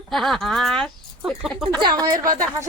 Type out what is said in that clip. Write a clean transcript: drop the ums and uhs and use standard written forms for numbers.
হাঁস। জামাইয়ের বাদে হাঁস।